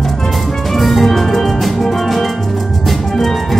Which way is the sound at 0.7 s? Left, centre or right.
Centre.